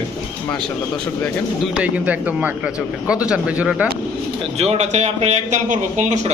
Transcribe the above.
মাশাআল্লাহ, দর্শক দেখেন দুইটাই কিন্তু একদম মাকড়া চোখের। কত চান ভাই জোড়াটা? জোড়াটা চাই আপনার একদম পড়বো 1500।